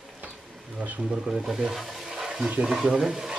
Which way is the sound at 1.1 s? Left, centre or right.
Right.